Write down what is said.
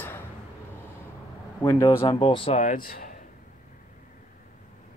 Windows on both sides.